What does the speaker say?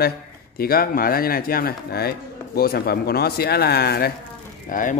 Đây thì các bác mở ra như này cho em này. Đấy, bộ sản phẩm của nó sẽ là đây. Đấy.